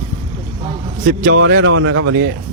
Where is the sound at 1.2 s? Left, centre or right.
Right.